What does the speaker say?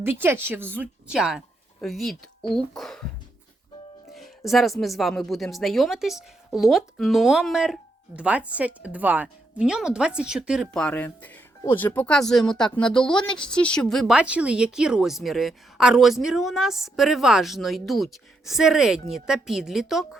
Дитяче взуття від УК. Зараз ми з вами будемо знайомитись. Лот номер 22. В ньому 24 пари. Отже, показуємо так на долонечці, щоб ви бачили, які розміри. А розміри у нас переважно йдуть середні та підліток.